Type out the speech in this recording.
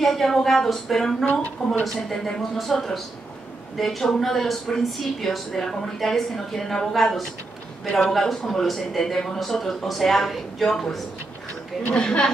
Hay abogados, pero no como los entendemos nosotros. De hecho, uno de los principios de la comunitaria es que no quieren abogados, pero abogados como los entendemos nosotros, o sea, yo pues.